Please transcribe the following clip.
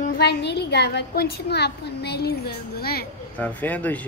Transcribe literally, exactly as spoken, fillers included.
Não vai nem ligar, vai continuar panelizando, né? Tá vendo, gente?